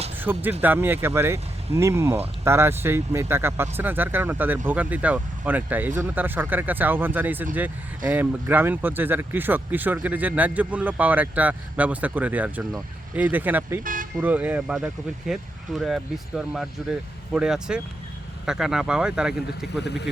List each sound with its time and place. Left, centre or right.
0.2 s speech: centre
13.8 s vehicle: right
14.2 s speech: centre
19.8 s speech: left